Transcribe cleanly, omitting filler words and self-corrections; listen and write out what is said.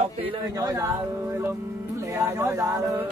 Tí lơ nhoi da ơi lum, lea nhoi da lơ.